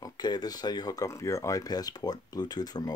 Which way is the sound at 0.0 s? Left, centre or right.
Centre.